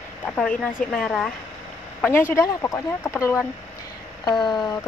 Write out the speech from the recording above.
Tak bawain nasi merah. Pokoknya sudahlah, pokoknya keperluan.